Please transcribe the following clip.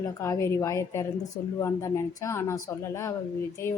காவேரி வாயை திறந்து சொல்லுவான்னு தான் நினச்சோம். ஆனால் சொல்லலை. அவள் விஜய்.